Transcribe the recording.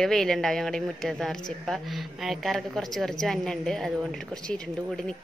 വെയിലുണ്ടാവും ഞങ്ങളുടെ ഈ മുറ്റത്ത് നിറച്ച്. ഇപ്പം മഴക്കാറൊക്കെ കുറച്ച് കുറച്ച് വന്നുണ്ട്, അതുകൊണ്ടിട്ട് കുറച്ച് ഇരുണ്ട് കൂടി.